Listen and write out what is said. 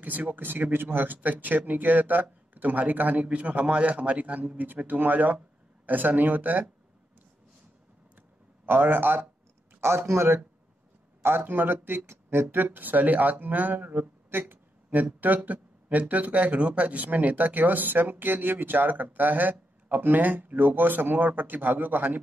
किसी को किसी के बीच में हस्तक्षेप नहीं किया जाता कि तुम्हारी कहानी के बीच में हम आ जाए, हमारी कहानी के बीच में तुम आ जाओ, ऐसा नहीं होता है। और आत्मरतिक नेतृत्व शैली, आत्मरतिक नेतृत्व नेतृत्व का एक रूप है जिसमें नेता केवल स्वयं के लिए विचार करता है, अपने लोगों, समूह और प्रतिभागियों को हानि।